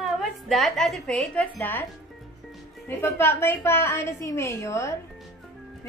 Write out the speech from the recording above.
What's that, Ate Faith? What's that? May pa ano si Mayor?